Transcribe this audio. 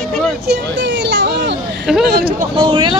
ꯁꯦꯝꯗꯣꯏ ꯂꯥꯛꯑꯣ꯫ ꯉꯧꯔꯦ꯫